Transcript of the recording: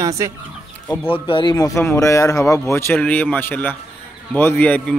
यहाँ से। और बहुत प्यारी मौसम हो रहा है यार, हवा बहुत चल रही है माशाल्लाह, बहुत VIP।